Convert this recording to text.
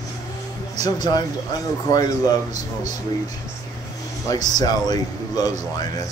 Sometimes unrequited love is most sweet, like Sally, who loves Linus.